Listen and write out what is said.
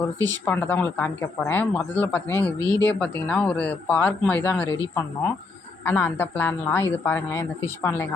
ஒரு ஃபிஷ் பாண்டை தான் உங்களுக்கு காமிக்க போகிறேன். முதல்ல பார்த்தீங்கன்னா எங்கள் வீடே பார்த்தீங்கன்னா ஒரு பார்க் மாதிரி தான் அங்கே ரெடி பண்ணோம். ஆனால் அந்த பிளான்லாம் இது பாருங்களேன், இந்த ஃபிஷ் பாண்டில் எங்கள்.